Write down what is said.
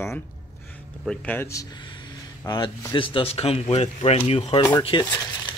On the brake pads. This does come with brand new hardware kit.